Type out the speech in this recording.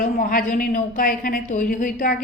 মহাজনী নৌকা এখানে তৈরি হইতো আগে।